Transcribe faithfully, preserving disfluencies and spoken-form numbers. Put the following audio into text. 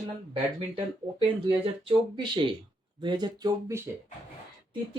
Badminton open দুই হাজার চব্বিশে দুই হাজার চব্বিশে তৃতীয়।